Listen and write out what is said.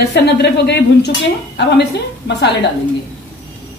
लहसुन अदरक वगैरह भुन चुके हैं। अब हम इसमें मसाले डालेंगे।